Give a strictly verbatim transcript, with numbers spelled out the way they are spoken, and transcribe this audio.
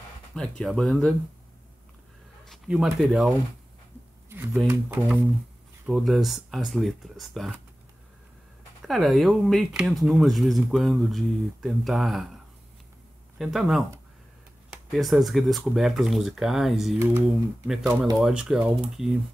Aqui a banda. E o material vem com todas as letras, tá? Cara, eu meio que entro numas de vez em quando de tentar... Tentar não. Ter essas redescobertas musicais, e o metal melódico é algo que